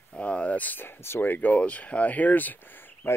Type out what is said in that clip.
That's the way it goes. Here's my